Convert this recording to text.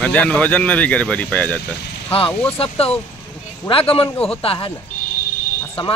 मध्याह्न भोजन में भी गड़बड़ी पाया जाता है। हाँ, वो सब तो पूरा गमन होता है ना।